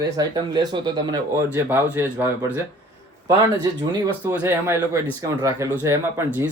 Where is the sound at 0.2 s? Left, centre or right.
Centre.